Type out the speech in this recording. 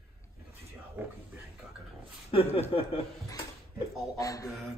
En ik had zoiets, ja, hockey, ik ben geen kakker. Al de